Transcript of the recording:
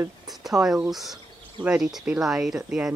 The tiles ready to be laid at the end.